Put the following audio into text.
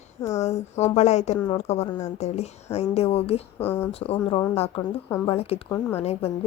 ಹೊಂಬಾಳೆ ಐತೆ ನೋಡ್ಕೊಬರೋಣ ಅಂತೇಳಿ ಹಿಂದೆ ಹೋಗಿ ಒಂದು ರೌಂಡ್ ಹಾಕ್ಕೊಂಡು ಹೊಂಬಾಳೆ ಕಿತ್ಕೊಂಡು ಮನೆಗೆ ಬಂದ್ವಿ.